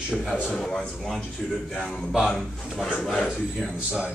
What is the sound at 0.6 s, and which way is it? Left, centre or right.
Speech, centre.